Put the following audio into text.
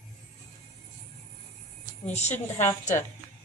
You shouldn't have to